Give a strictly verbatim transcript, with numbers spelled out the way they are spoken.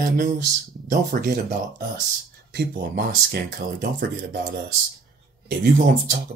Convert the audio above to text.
News, don't forget about us. People of my skin color, don't forget about us. If you're gonna talk